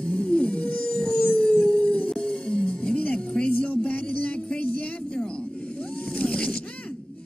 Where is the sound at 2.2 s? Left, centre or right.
Left.